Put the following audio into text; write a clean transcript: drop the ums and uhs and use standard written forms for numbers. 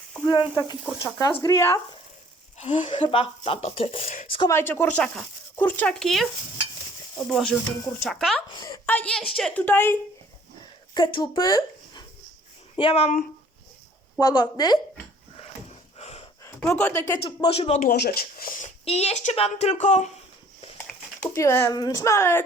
Kupiłem taki kurczaka z grilla. Chyba tamto ty. Schowajcie kurczaka. Kurczaki. Odłożył ten kurczaka. A jeszcze tutaj keczupy. Ja mam łagodny. Łagodny ketchup możemy odłożyć. I jeszcze mam tylko... Kupiłem smalec.